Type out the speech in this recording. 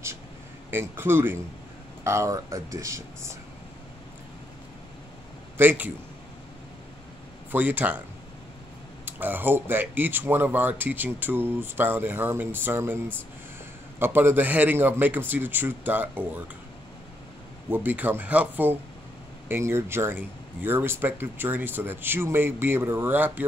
including our additions. Thank you for your time. I hope that each one of our teaching tools found in Herman's Sermons up under the heading of makeemseethetruth.org will become helpful in your journey, your respective journey, so that you may be able to wrap your